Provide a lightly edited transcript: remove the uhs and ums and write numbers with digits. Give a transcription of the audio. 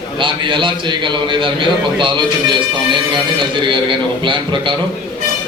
దాన్ని ఎలా చేయగలం అనే దాని మీద కొంత ఆలోచన చేస్తాం. నేను కానీ నజీర్ గారు కానీ ఒక ప్లాన్ ప్రకారం.